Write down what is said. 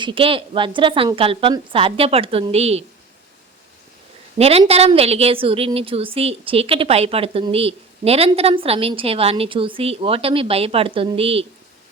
వజ్ర సంకల్పం సాధ్యపడుతుంది. నిరంతరం వెలిగే సూర్యుడిని చూసి చీకటి భయపడుతుంది. నిరంతరం శ్రమించేవాణ్ణి చూసి ఓటమి భయపడుతుంది.